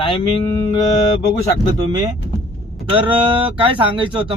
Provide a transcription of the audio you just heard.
Timing बघू शकता तुम्ही. तर काय सांगायचं होतं.